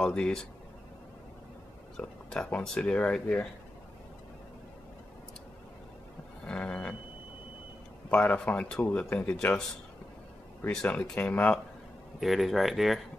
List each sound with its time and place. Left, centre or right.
0.0 s speech: centre
2.0 s speech: centre
6.4 s a sound: centre
8.1 s speech: centre
10.9 s speech: left
12.2 s speech: centre